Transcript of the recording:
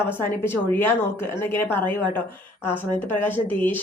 അവസാനിപ്പിച്ച് ഒഴിയാൻ നോക്ക് എന്നൊക്കെ പറയുക കേട്ടോ. ആ സമയത്ത് പ്രകാശ് ദേഷ്യം.